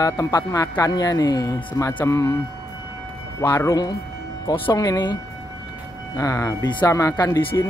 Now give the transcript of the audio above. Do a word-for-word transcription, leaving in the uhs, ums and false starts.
Tempat makannya nih, semacam warung kosong ini. Nah, bisa makan di sini.